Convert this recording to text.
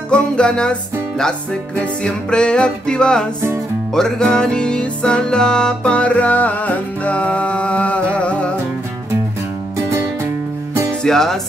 Con ganas, las secre siempre activas, organizan la parranda. Se hace.